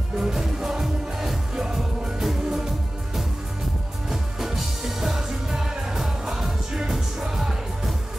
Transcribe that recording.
No, they won't let go of you. It doesn't matter how hard you try.